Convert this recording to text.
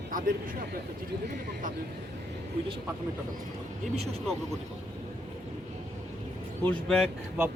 তাদের বিষয়ে আপনি একটা চিঠি দেবেন এবং তাদের ওই দেশে পাঠানোর একটা ব্যবস্থা করবেন। এই বিষয়ে আসলে অগ্রগতি কত? পুশব্যাক বা।